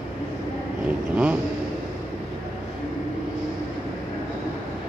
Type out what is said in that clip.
هكذا.